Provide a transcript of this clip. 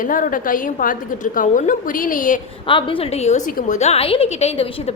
எல்லாரோட கையும் பார்த்துக்கிட்டு இருக்கான், ஒன்றும் புரியலையே அப்படின்னு சொல்லிட்டு யோசிக்கும் போது அயலிக்கிட்ட இந்த விஷயத்தை.